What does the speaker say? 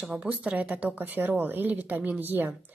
Бустера это токоферол или витамин Е.